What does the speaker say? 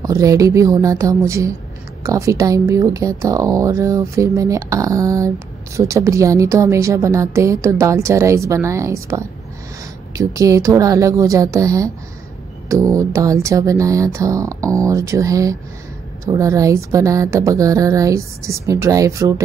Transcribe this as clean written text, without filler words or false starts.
और रेडी भी होना था मुझे, काफ़ी टाइम भी हो गया था। और फिर मैंने सोचा बिरयानी तो हमेशा बनाते हैं, तो दालचा राइस बनाया इस बार, क्योंकि थोड़ा अलग हो जाता है। तो दालचा बनाया था और जो है थोड़ा राइस बनाया था, बघारा राइस, जिसमें ड्राई फ्रूट।